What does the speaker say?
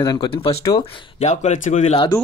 ಅನ್ಕೋತೀನಿ. ಫಸ್ಟು ಯಾವ ಕಾಲೇಜ್ ಸಿಗೋದಿಲ್ಲ ಅದು.